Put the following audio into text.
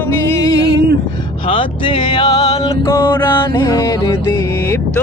রঙিন, হাতে আল কোরআনের দীপ্ত।